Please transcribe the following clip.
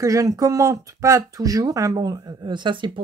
Que je ne commente pas toujours. Hein, bon, ça c'est pour